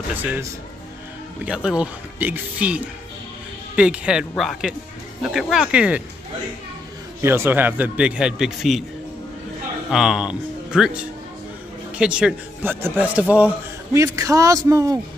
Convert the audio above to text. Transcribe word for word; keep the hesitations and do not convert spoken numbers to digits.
This is. We got little big feet, big head Rocket. Look at Rocket. We also have the big head, big feet, um, Groot kid shirt. But the best of all, we have Cosmo.